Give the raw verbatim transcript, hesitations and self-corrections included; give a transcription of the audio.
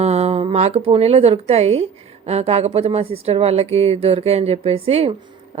మాకు పూణేలో దొరుకుతాయి, కాకపోతే మా సిస్టర్ వాళ్ళకి దొరికాయని చెప్పేసి.